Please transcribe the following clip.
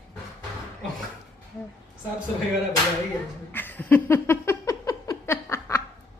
સાફ સફાઈ વાળા બધા આવી ગયા છે.